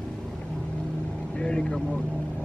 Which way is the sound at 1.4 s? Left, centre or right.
Centre.